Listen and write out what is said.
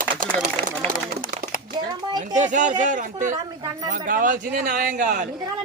మంచి జరుగుతుంది, నమ్మకంగా ఉంటుంది. అంతే సార్, సార్ అంతే. మాకు కావాల్సిందే న్యాయం కావాలి.